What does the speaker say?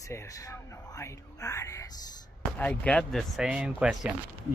No hay lugares. I got the same question.